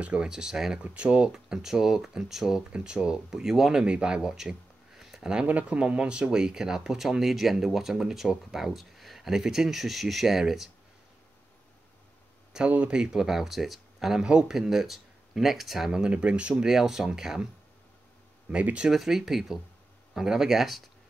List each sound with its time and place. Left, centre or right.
0.0 s speech: right
0.3 s speech: centre
0.8 s speech: centre
5.5 s speech: right; by 10.7 s centre
12.6 s speech: right
16.6 s speech: centre
18.5 s speech: centre
18.9 s speech: centre